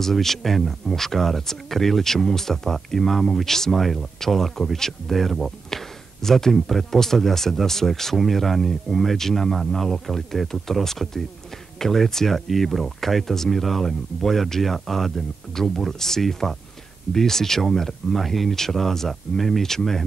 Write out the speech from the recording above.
Azović N, muškarac, Krilić Mustafa, Imamović Smail, Čolaković Dervo. Zatim pretpostavlja se da su ekshumirani u Međinama na lokalitetu Troskoti Kelecija Ibro, Kajtaz Miralem, Bojadžija Adem, Džubur Sifa, Bisić Omer, Mahinić Raza, Memić Mehmet.